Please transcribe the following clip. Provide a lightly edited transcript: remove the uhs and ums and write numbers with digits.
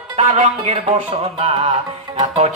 তার রঙ্গের বসনা এত।